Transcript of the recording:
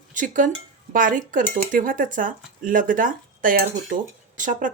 Chicken बारीक करतो तेव्हा त्याचा लगदा तयार होतो. अशा प्रकारे.